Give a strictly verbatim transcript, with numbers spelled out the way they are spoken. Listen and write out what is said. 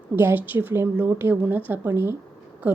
गॅसची flame low ठेवूनच आपण हे करू.